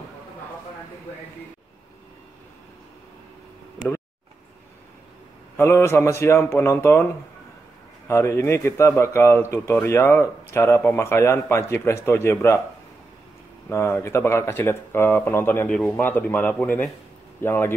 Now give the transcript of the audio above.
Halo, selamat siang penonton. Hari ini kita bakal tutorial cara pemakaian panci Presto Zebra. Nah, kita bakal kasih lihat ke penonton yang di rumah atau dimanapun ini yang lagi.